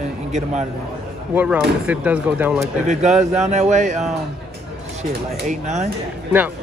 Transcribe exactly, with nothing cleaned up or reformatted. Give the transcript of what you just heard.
And, and get him out of there. What round if it does go down like that? If it goes down that way, um, shit, like eight, nine. Now,